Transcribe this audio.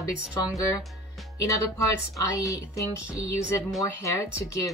A bit stronger. In other parts, I think he used more hair to give